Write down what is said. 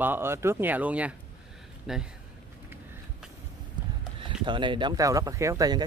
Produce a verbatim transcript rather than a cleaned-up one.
Ở trước nhà luôn nha. Đây. Thợ này đóng tàu rất là khéo tay nha các.